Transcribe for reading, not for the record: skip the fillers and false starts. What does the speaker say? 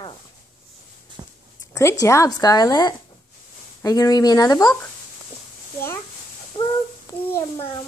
Good job, Scarlett. Are you going to read me another book? Yeah. Yeah, Mom.